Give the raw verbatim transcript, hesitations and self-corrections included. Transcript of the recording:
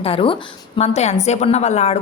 మనతో ఎంతసేపు ఉన్నా వాళ్ళు ఆడు.